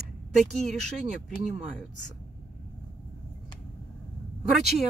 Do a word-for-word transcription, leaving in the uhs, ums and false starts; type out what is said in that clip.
Такие решения принимаются. Врачей.